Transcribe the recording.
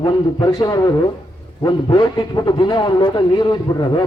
ಒಂದು ಪರೀಕ್ಷೆ ಮಾಡ್ಬೋದು, ಒಂದು ಬೋಲ್ಟ್ ಇಟ್ಬಿಟ್ಟು ದಿನ ಒಂದು ಲೋಟ ನೀರು ಇಟ್ಬಿಟ್ರೆ ಅದು.